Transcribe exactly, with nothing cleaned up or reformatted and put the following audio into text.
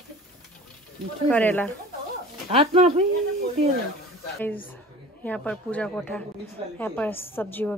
करेला। हाथमा त्यो। यहाँ पर पूजा कोठा, यहाँ पर सब्जी।